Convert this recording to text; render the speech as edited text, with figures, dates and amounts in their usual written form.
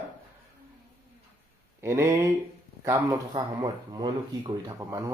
এনেই কাম নথকা সময়ত মইনো কি কৰি থাকোঁ মানুহৰ।